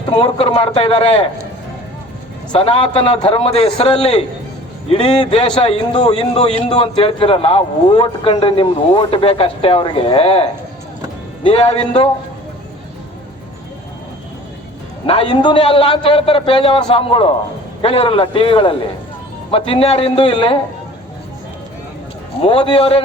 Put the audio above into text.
ಮೂರ್ಖರು ಮಾಡ್ತಾ ಇದ್ದಾರೆ. ಸನಾತನ ಧರ್ಮದ ಹೆಸರಲ್ಲಿ ಇಡೀ ದೇಶ ಹಿಂದೂ ಹಿಂದೂ ಹಿಂದೂ ಅಂತ ಹೇಳ್ತಿರಲ್ಲ, ಓಟ್ ಕಂಡ್ರೆ ನಿಮ್ದು ಓಟ್ ಬೇಕಷ್ಟೇ ಅವ್ರಿಗೆ. ನೀವ್ಯಾವ ಹಿಂದೂ? ನಾ ಹಿಂದೂನೇ ಅಲ್ಲ ಅಂತ ಹೇಳ್ತಾರೆ ಪೇಜಾವರ ಸ್ವಾಮಿಗಳು, ಕೇಳಿರಲ್ಲ ಟಿವಿಗಳಲ್ಲಿ. ಮತ್ತೆ ಇನ್ಯಾರು ಹಿಂದೂ ಇಲ್ಲಿ? ಮೋದಿಯವರೇ.